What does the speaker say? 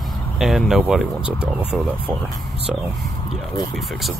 And nobody wants a throttle throw that far. So yeah, we'll be fixing